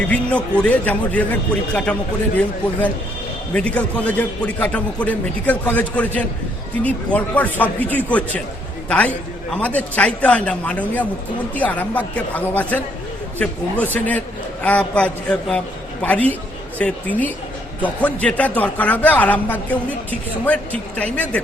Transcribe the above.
বিভিন্ন করে, যেমন রেলের পরিকাঠামো করে রেল করলেন, মেডিকেল কলেজের পরিকাঠামো করে মেডিকেল কলেজ করেছেন, তিনি পরপর সব কিছুই করছেন। তাই আমাদের চাইতে হয় না, মাননীয় মুখ্যমন্ত্রী আরামবাগকে ভালোবাসেন। সে পৌর সেনের বাড়ি, সে তিনি যখন যেটা দরকার হবে আরামবাগকে উনি ঠিক সময়ে ঠিক টাইমে দেবেন।